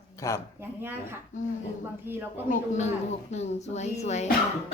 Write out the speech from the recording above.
ครับ อย่างเงี้ยค่ะ อืม คือบางทีเราก็ หก ไม่รู้ หนึ่ง ว่า 61สวยสวยค่ะ